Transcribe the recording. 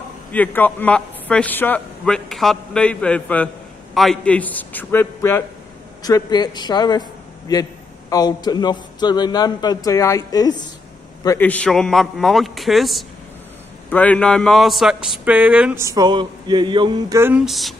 You got Matt Fisher, Rick Hadley with a 80s tribute show if you're old enough to remember the 80s. Pretty sure Mad Mike is. Bruno Mars Experience for your young'uns.